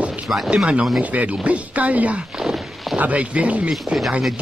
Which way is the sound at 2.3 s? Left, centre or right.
Centre.